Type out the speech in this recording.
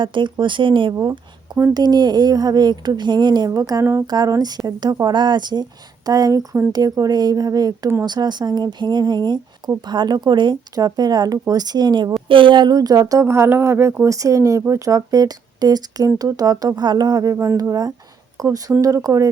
হাতে কষে নেব। খুন্তি নিয়ে এইভাবে একটু ভেঙে নেব, কারণ সেদ্ধ করা আছে, তাই আমি খুন্তি করে এইভাবে একটু মশলার সঙ্গে ভেঙে ভেঙে খুব ভালো করে চপের আলু কষিয়ে নেব। এই আলু যত ভালোভাবে কষিয়ে নেব চপের টেস্ট কিন্তু তত ভালো হবে বন্ধুরা। খুব সুন্দর করে।